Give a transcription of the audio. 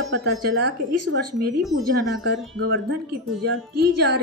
पता चला कि इस वर्ष मेरी पूजा न कर गोवर्धन की पूजा की जा।